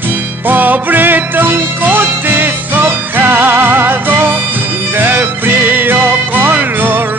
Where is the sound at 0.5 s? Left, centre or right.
Right.